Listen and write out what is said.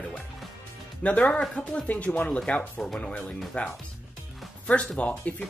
Away. Now there are a couple of things you want to look out for when oiling your valves. First of all, if you